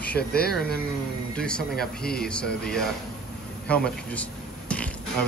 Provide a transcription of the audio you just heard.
Shed there, and then do something up here so the helmet can just over.